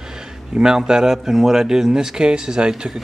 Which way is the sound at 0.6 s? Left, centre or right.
Centre.